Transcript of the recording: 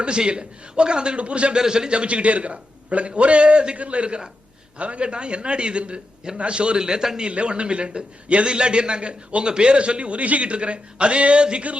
ஒண்ணும் செய்யல. உட்காந்துக்கிட்டு புருஷன் பேரை சொல்லி ஜபிச்சுக்கிட்டே இருக்கிறான். ஒரே திக்ர்ல இருக்கிறான். அவன் கேட்டான், என்னடி இதுன்று? என்ன சோறு இல்லை, தண்ணி இல்லை, ஒண்ணும் இல்லைன்ட்டு. எது இல்லாட்டி என்னங்க, உங்க பேரை சொல்லி உருகிக்கிட்டு இருக்கிறேன், அதே திக்ர்ல.